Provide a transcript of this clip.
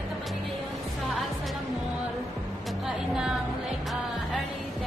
Kami ngayon sa Al Salam Mall. Kakain ng like, early.